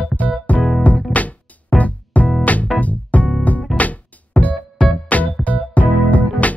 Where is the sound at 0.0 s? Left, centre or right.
Left.